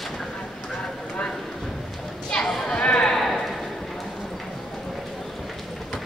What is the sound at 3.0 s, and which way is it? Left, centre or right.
Clip-clop, centre.